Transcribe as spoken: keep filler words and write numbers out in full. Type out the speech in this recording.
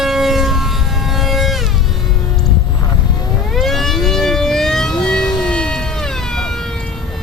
(no speech)